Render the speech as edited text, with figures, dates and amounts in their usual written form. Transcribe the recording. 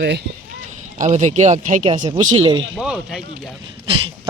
હવે આ બધા કેવા થાક્યા છે પૂછી લેવી. બહુ થાકી ગયા.